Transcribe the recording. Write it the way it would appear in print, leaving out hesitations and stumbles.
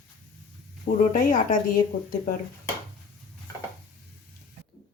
পুরোটাই আটা দিয়ে করতে পারো।